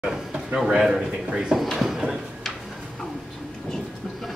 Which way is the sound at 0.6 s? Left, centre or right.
Centre.